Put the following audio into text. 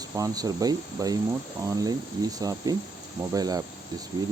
Sponsored by BuyMote online e-shopping mobile app. This video.